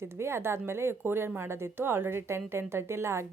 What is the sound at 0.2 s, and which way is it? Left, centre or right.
A woman's voice, right.